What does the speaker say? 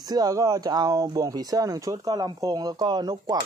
เสื้อก็จะเอาบ่วงผีเสื้อหนึ่งชุดก็ลำโพงแล้วก็นกกวัก